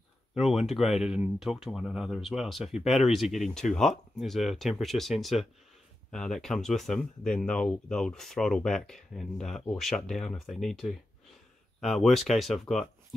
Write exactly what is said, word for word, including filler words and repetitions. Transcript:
They're all integrated and talk to one another as well. So if your batteries are getting too hot, there's a temperature sensor uh, that comes with them, then they'll they'll throttle back and uh, or shut down if they need to. Uh, worst case, I've got